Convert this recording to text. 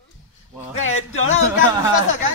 Wah. Beda lah kan, kan.